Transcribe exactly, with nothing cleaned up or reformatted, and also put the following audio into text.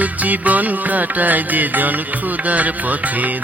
জীবন কাটায় যে জন খোদার পথে।